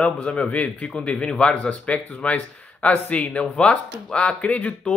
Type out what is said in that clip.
Ambos, a meu ver, ficam devendo em vários aspectos, mas assim, né, o Vasco acreditou.